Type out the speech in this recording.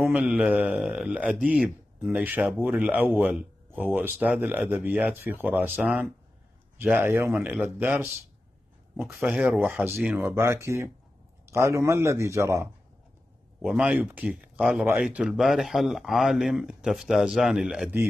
الأديب النيشابوري الأول، وهو أستاذ الأدبيات في خراسان، جاء يوما إلى الدرس مكفهر وحزين وباكي. قالوا: ما الذي جرى وما يبكيك؟ قال: رأيت البارحة العالم التفتازاني الأديب.